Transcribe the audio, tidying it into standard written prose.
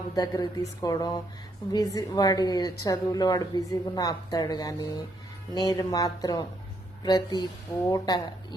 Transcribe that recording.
దగ్గరకు తీసుకోవడం, బిజీ వాడి చదువులో వాడు బిజీగా ఆపుతాడు. కానీ నేను మాత్రం ప్రతి పూట.